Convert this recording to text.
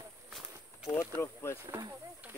Otros pues.